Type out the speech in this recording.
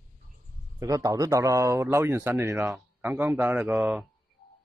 这个道都到了老营山那里了，刚刚到那个。